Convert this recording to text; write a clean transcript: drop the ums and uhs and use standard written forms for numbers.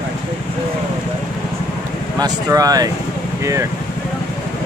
Must try here.